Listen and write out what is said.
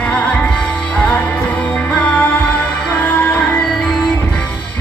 At bumabalik.